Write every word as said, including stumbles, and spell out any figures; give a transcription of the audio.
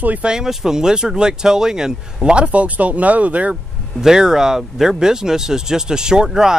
Famous from Lizard Lick Towing, and a lot of folks don't know their their uh, their business is just a short drive.